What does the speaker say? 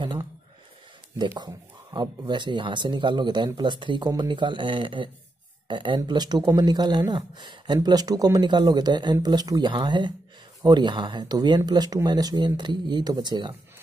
है ना। देखो अब वैसे यहाँ से निकालोगे तो n plus 3 common निकाल, n plus 2 common निकालना है ना, n plus 2 common निकालोगे तो n plus 2 यहाँ है और यहाँ है, तो Vn plus 2 minus Vn 3 यही तो बचेगा।